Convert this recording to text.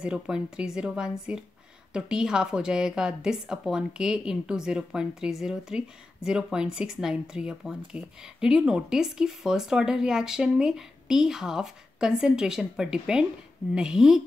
0.3010, तो T half हो जाएगा this upon K into 0.303, 0.693 upon K। Did you notice कि first order reaction में T half concentration पर depend नहीं।